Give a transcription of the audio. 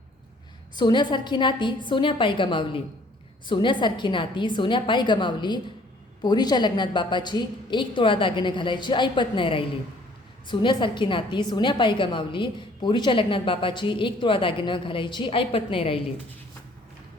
सोन्यासारखी नाती सोन्यापायी गमावली. सोन्यासारखी नाती सोन्यापायी गमावली. पोरीच्या लग्नात बापाची एक तोळा दागिने घालायची ऐपत नाही राहिली. सोन्यासारखी नाती सोन्यापायी गमावली. पोरीच्या लग्नात बापाची एक तोळा दागिनं घालायची ऐपत नाही राहिली.